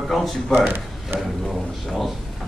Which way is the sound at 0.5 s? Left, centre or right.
Right.